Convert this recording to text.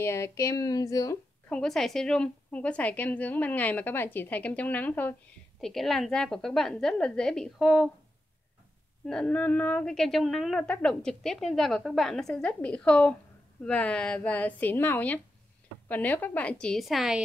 Kem dưỡng, không có xài serum, không có xài kem dưỡng ban ngày mà các bạn chỉ xài kem chống nắng thôi, thì cái làn da của các bạn rất là dễ bị khô. Cái kem chống nắng nó tác động trực tiếp lên da của các bạn, nó sẽ rất bị khô và xỉn màu nhé. Còn nếu các bạn chỉ xài